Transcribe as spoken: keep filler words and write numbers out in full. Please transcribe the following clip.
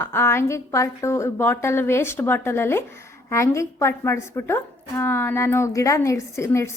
Hanging part bottle, waste ಬಾಟಲಲ್ಲಿ hanging part ಮಾಡಿಸ್ಬಿಟ್ಟು ನಾನು ಗಿಡ ನೆಡ್ಸಿ ನೆಡ್ಸ್.